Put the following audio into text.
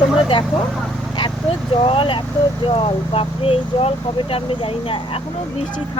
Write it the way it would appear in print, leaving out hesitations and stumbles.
তোমরা দেখো এত জল, এত জল, বাপরে, এই জল কবে টানবে জানি না। এখনও বৃষ্টি।